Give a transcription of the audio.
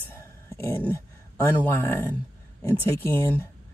And unwind and take in.